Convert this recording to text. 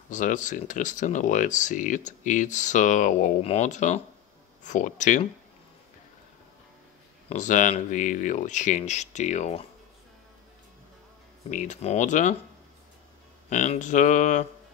That's interesting. Let's see it. It's low mode, 14. Then we will change to mid mode and